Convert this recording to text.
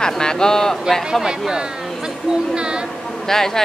ผ่านมาก็แวะเข้ามาเที่ยว มันคุ้มนะ ใช่ใช่